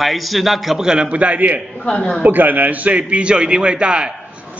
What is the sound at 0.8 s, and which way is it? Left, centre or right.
Speech, right.